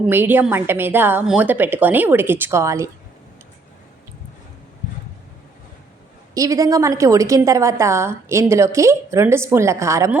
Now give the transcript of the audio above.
Medium మంట మీద మూత పెట్టుకొని ఉడికించుకోవాలి. ఈ విధంగా మనకి ఉడికిన తర్వాత ఇందులోకి 2 స్పూన్ల కారము,